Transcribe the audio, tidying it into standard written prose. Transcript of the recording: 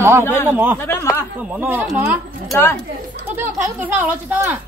Mò, bên nó mò. Bên mò. Mò nó. Mò. Rồi. Có tiếng thấy tôi sao nó chỉ tao à.